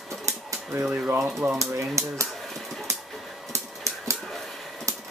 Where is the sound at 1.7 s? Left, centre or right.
Right.